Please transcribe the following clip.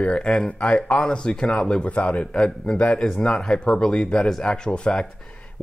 And I honestly cannot live without it. That is not hyperbole, that is actual fact.